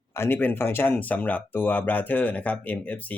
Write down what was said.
อันนี้เป็นฟังก์ชันสำหรับตัว Brother นะครับ MFC.